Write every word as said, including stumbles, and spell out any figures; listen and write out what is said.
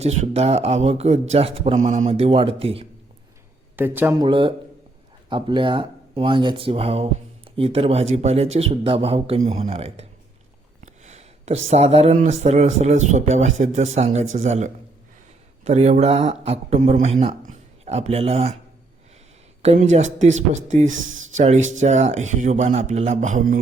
सुद्धा आवक जास्त प्रमाणामध्ये वाढते. त्याच्यामुळं आपल्या वांग्याचे भाव, इतर भाजीपाल्याचे सुद्धा भाव कमी होणार आहेत. तर साधारण सरळ सरळ सोप्या भाषेत जर सांगायचं झालं तर एवढा ऑक्टोंबर महिना आपल्याला कमी जास्त तीस पस्तीस चाळीसच्या हिशोबानं आपल्याला भाव मिळू.